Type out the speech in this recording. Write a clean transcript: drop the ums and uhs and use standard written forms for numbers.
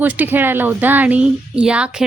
गोष्टी खेळायला होत्या आणि या खेळ.